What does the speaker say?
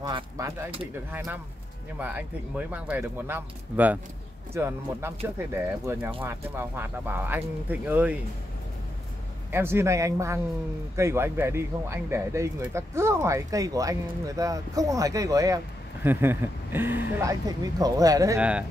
Hoạt bán cho anh Thịnh được 2 năm, nhưng mà anh Thịnh mới mang về được 1 năm. Vâng. Chờ một năm trước thì để vườn nhà Hoạt, nhưng mà Hoạt đã bảo anh Thịnh ơi, em xin anh mang cây của anh về đi, không anh để đây người ta cứ hỏi cây của anh, người ta không hỏi cây của em. Thế là anh Thịnh mới khẩu về đấy.